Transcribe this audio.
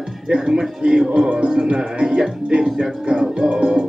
Эх, мафиозная ты вся голова.